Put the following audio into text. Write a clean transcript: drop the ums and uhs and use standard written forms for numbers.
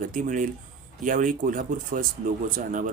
गती मिळेल. यावेळी कोल्हापूर फर्स्ट लोगोचं अनावरण.